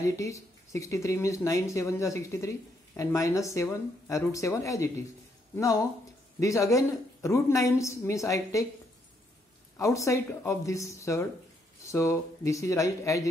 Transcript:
It is. 63 means 9 7 is 63 and minus 7 root 7 as it is. Now this again root 9 means I take outside of this surd, so this is right as.